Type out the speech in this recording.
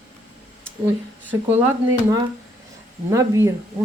Ой, шоколадний набір.